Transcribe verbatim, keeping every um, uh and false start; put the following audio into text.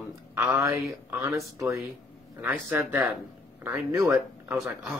I honestly, and I said then, and I knew it, I was like, oh,